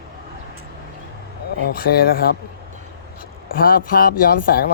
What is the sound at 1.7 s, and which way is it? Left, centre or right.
Speech, left.